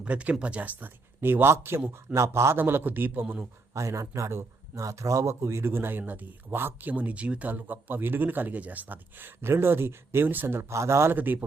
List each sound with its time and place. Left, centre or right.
0.0 s speech: centre; by 2.6 s right
2.6 s speech: right
3.8 s speech: right
11.1 s speech: right